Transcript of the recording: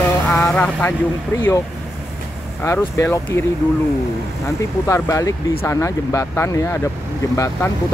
Arah Tanjung Priok harus belok kiri dulu. Nanti putar balik di sana jembatan ya, ada jembatan, putar.